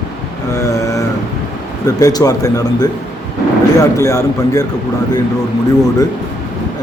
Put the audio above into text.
ஒரு பேச்சுவார்த்தை நடந்து வெளியாட்கள் யாரும் பங்கேற்கக்கூடாது என்ற ஒரு முடிவோடு.